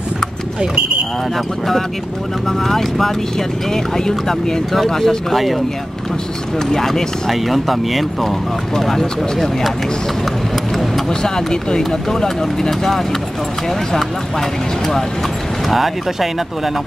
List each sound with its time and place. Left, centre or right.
2.4 s speech: centre
6.7 s speech: centre
11.1 s speech: centre
15.7 s speech: centre